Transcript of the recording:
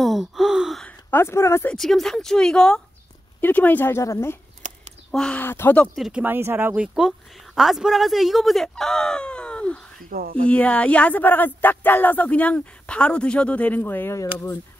아스파라거스 지금 상추 이거 이렇게 많이 잘 자랐네. 와, 더덕도 이렇게 많이 자라고 있고, 아스파라거스가 이거 보세요. 아! 이야, 이 아스파라거스 딱 잘라서 그냥 바로 드셔도 되는 거예요, 여러분.